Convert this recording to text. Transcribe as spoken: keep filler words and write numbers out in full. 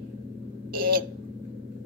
It.